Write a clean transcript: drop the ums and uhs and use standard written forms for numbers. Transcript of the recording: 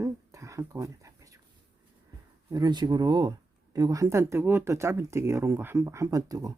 다 한꺼번에 다 빼주고, 이런 식으로 이거 한 단 뜨고 또 짧은뜨기 이런 거 한 번 뜨고.